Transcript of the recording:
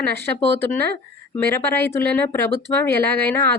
నష్టపోతున్న మిరప రైతులను ప్రభుత్వం ఎలాగైనా.